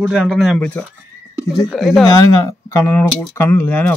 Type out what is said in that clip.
കൂട്ടി രണ്ടെണ്ണം ഞാൻ പിടിച്ചതാ. ഇത് ഞാനും കണ്ണനോട്, കണ്ണല്ല, ഞാനും.